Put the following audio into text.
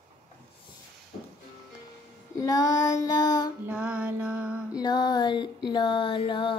لا لا لا لا لا لا لا.